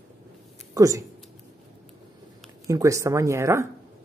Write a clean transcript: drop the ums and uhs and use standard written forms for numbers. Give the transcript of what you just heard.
Così, in questa maniera.